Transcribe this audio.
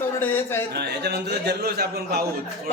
हेच आहेत. हा, याच्यानंतर जल्लोष आपण पाहू.